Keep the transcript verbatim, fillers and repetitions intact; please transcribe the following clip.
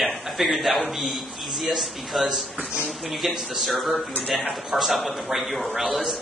Yeah, I figured that would be easiest because when, when you get to the server, you would then have to parse out what the right U R L is.